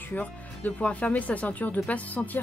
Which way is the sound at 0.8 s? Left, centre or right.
Left.